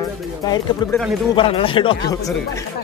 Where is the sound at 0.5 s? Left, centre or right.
Centre.